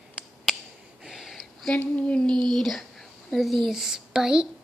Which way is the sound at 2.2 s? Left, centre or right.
Centre.